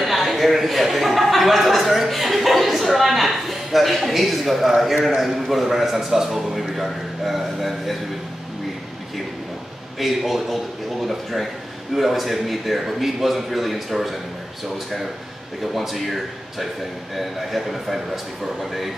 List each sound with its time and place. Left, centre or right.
0.0 s a sound: centre
5.5 s a man's voice: centre
9.9 s a man's voice: centre
15.6 s a man's voice: centre